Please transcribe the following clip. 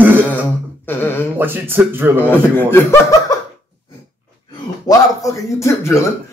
Like she tip drilling while she walking. Why the fuck are you tip drilling?